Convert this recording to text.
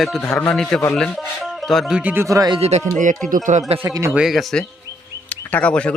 একটু ধারণা নিতে পারলেন। তো আর দুইটি দোতরা, এই যে দেখেন এই একটি দোতরা বেচা কিনে হয়ে গেছে, টাকা পয়সাগুলো।